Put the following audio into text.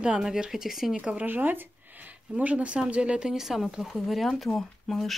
Да, наверх этих сенников рожать. И может, на самом деле, это не самый плохой вариант у малыша.